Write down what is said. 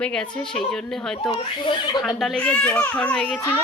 গেছে, সেই জন্য হয়তো ঠান্ডা লেগে জ্বর ঠর হয়ে গেছিলো।